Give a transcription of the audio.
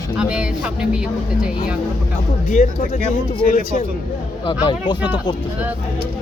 আমি সামনে বিয়ে করতে চাই, এই আগ্রহটা। আপু, বিয়ের কথা যেহেতু বলেছেন, ভাই, প্রশ্ন তো করতেছে।